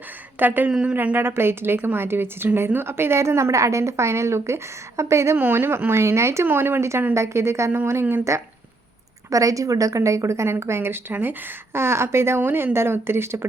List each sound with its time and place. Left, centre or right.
0.3 s speech: right
0.7 s speech: centre
1.1 s a woman's voice: right
5.4 s speech: right
6.4 s a woman's voice: right
8.3 s a woman's voice: right
11.1 s speech: right
11.7 s speech: right
12.4 s speech: right